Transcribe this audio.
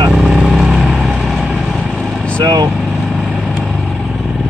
So.